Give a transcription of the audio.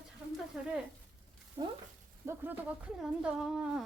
잘한다, 잘해. 어? 너 그러다가 큰일 난다.